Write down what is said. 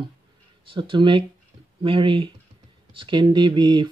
So to make Mary's candy be